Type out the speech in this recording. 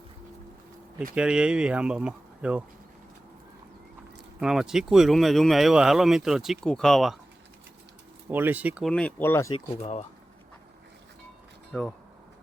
એ કેરી આવી આંબામાં જો. આમાં ચીકુ રૂમે રૂમે આવ્યા. હાલો મિત્રો, ચીકુ ખાવા. ઓલી ચીકુ નહીં, ઓલા ચીકુ ખાવા. જો.